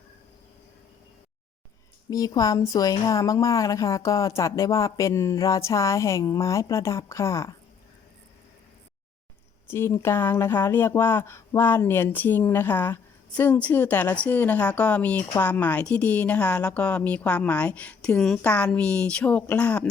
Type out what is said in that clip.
มีความสวยงามมากๆนะคะ ก็จัดได้ว่าเป็นราชาแห่งไม้ประดับค่ะ จีนกลางนะคะ เรียกว่าว่านเหนียนชิงนะคะ ซึ่งชื่อแต่ละชื่อนะคะ ก็มีความหมายที่ดีนะคะ แล้วก็มีความหมายถึงการมีโชคลาภ